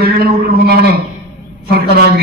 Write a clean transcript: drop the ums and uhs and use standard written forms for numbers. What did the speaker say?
പരിഗണന കൊടുക്കണമെന്നാണ് സർക്കാർ ആഗ്രഹിക്കുന്നത്.